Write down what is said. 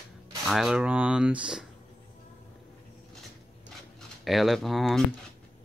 Ailerons, elevon.